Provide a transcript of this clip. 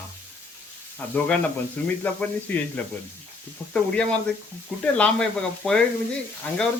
हा, दोघांना पण, सुमितला पण आणि सुयशला पण. ती फक्त उड्या मारते. कुठे लांब आहे बघा, पळेल म्हणजे अंगावर.